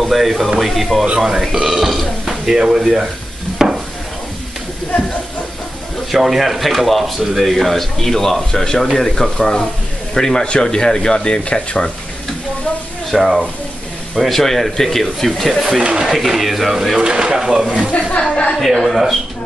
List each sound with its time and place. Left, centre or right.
0.0 s speech: centre
3.5 s a sound: centre
6.1 s speech: centre; by 11.9 s left
13.1 s speech: centre
15.8 s speech: right
16.1 s speech: centre
17.0 s speech: right
18.6 s speech: centre